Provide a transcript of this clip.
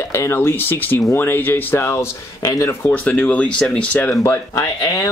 an Elite 61 AJ Styles, and then of course the new Elite 77. But I am